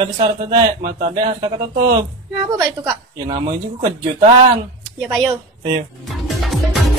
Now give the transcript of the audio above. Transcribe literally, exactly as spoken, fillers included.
Besar tuh, Dek, mata Dek harus kakak tutup. Kenapa baik itu, Kak? Ya namanya juga kejutan. Ya, payo. Ayo.